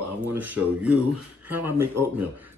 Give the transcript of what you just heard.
I want to show you how I make oatmeal.